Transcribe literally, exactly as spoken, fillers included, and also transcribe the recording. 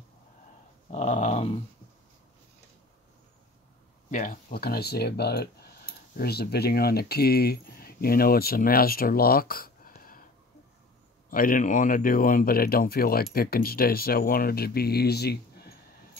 Um, yeah, what can I say about it? Here's the bitting on the key. You know it's a master lock. I didn't want to do one, but I don't feel like picking today, so I wanted it to be easy.